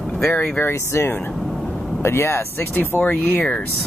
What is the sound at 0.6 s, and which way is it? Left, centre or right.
Speech, left.